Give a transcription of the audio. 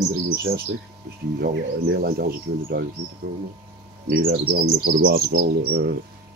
63, dus die zal een heel eind aan zijn 20.000 liter komen. En hier hebben we dan voor de waterval.